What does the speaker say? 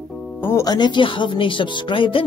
Oh, and if you havenae subscribed, then